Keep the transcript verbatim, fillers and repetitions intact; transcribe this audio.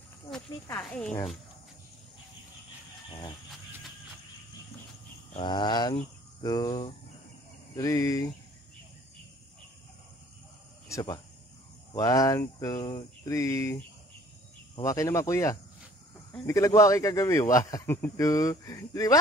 Oh, may tae. Ayan. Ayan. One, two, three. Isa pa. One, two, three. Hawakin naman, kuya. Hindi ka nagwaki kagabi. One, two, three.